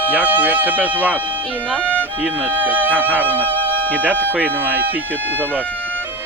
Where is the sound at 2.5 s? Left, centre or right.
Right.